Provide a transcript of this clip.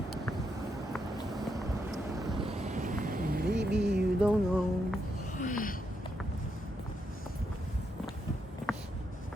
Maybe you don't know.